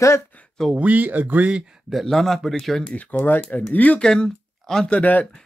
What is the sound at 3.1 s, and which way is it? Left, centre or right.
Speech, left.